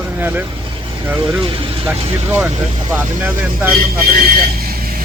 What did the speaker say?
പറഞ്ഞാൽ ഒരു lucky draw ഉണ്ട്. അപ്പോൾ അതിനകത്ത് എന്തായാലും നല്ല രീതിക്ക്.